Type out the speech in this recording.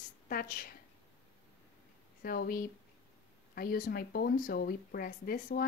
Touch. So I use my phone, so we press this one.